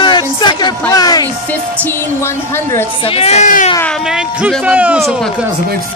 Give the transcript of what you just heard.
In second by only 15 one hundredths of a second. Yeah, Джулия Манкусо показывает.